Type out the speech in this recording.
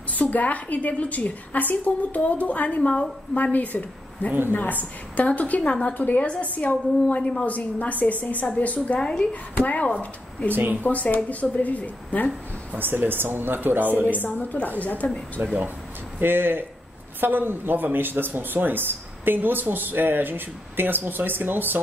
Sugar e deglutir, assim como todo animal mamífero, né, nasce. Tanto que na natureza, se algum animalzinho nascer sem saber sugar, ele não é óbito, ele não consegue sobreviver, né? Uma seleção natural. Seleção natural, exatamente. Legal. Falando novamente das funções, tem duas funções, a gente tem as funções que não são